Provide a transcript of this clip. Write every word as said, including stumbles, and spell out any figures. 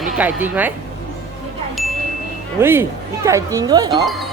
มีไก่จริงไหม มีไก่จริง อุ้ยมีไก่จริงด้วยเหรอ?